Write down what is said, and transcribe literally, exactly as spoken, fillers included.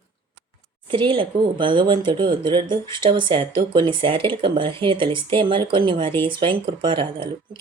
స్త్రీలకు భగవంతుడు దురదృష్టవశాత్తు కొన్ని శారీరక బలహీనతలిస్తే మరికొన్ని వారి స్వయం కృపారాధాలు.